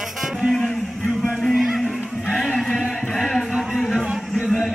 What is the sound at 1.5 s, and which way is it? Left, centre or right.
Music, centre.